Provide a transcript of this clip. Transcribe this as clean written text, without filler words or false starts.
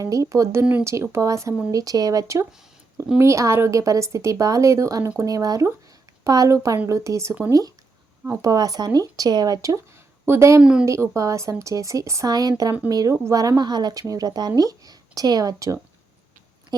పొద్దున్నుంచి ఉపవాసం ఉండి చేయవచ్చు. మీ ఆరోగ్య పరిస్థితి బాగాలేదు అనుకునేవారు పాలు పండ్లు తీసుకుని ఉపవాసాన్ని చేయవచ్చు. ఉదయం నుండి ఉపవాసం చేసి సాయంత్రం మీరు వరమహాలక్ష్మి వ్రతాన్ని చేయవచ్చు.